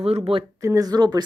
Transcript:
Вирубувати ти не зробиш.